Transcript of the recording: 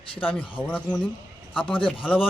সেটা আমি হব না কোনোদিন। আপনাদের ভালোবাসা।